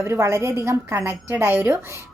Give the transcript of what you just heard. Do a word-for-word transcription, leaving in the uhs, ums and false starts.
അവർ വളരെയധികം കണക്റ്റഡ് ആയൊരു.